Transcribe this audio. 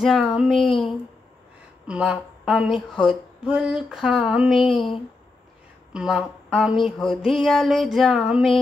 जामे, মা আমি হতভুল খামে, মা আমি হদিয়াল জামে।